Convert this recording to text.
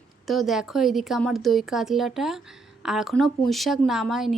তো দেখো এদিকে আমার দই কাতলাটা আর এখনও পুঁই শাক নামায়নি।